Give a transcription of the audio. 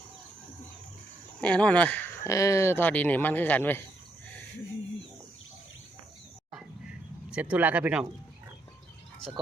แน่นอนเว้ยเออต่อดินนี่มันคือกันเว้ย เสร็จธุระครับพี่น้อง